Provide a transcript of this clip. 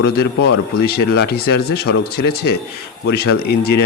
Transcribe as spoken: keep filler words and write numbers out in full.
অবরোধের পর পুলিশের লাঠিচার্জে সড়ক ছেড়েছে বরিশাল ইঞ্জিনিয়ারিং।